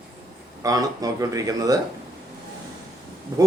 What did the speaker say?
ആണ് നോക്കിക്കൊണ്ടിരിക്കുന്നത്.